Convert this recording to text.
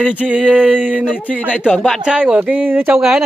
Thì chị lại tưởng bạn trai của cái cháu gái này.